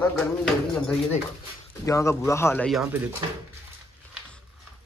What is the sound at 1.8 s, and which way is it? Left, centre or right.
Speech, centre.